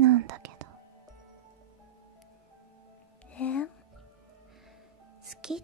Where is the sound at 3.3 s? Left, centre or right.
Left.